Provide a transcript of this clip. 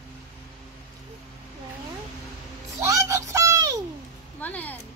Candy cane! Lemon.